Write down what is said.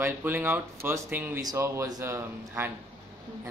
While pulling out, first thing we saw was a hand.